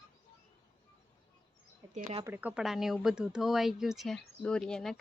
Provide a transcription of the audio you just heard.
અત્યારે આપણે કપડાને એવું બધું ધોવાઈ ગયું છે, દોરીએ.